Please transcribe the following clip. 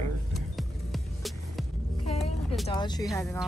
Okay, look at Dollar Tree having all.